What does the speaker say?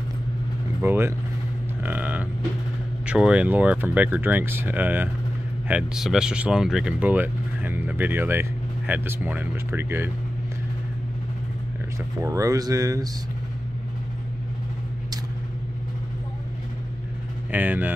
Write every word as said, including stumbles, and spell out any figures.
Bulleit. Uh, Troy and Laura from Baker Drinks uh, had Sylvester Stallone drinking Bulleit in the video they had this morning. It was pretty good. There's the Four Roses. And uh,